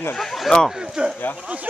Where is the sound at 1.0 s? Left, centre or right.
Right.